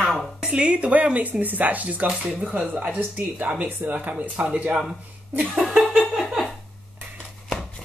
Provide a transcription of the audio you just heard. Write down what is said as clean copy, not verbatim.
Honestly, the way I'm mixing this is actually disgusting because I just deep that I'm mixing it like I mix pounded yam.